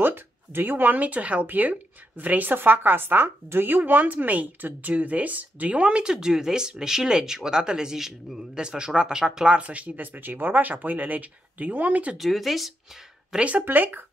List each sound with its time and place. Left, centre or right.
0.0 s speech: right; by 9.5 s centre
9.5 s speech: right
12.2 s speech: centre
13.4 s speech: right
13.7 s speech: right